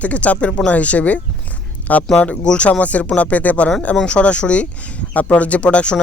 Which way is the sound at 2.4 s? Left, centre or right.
Left.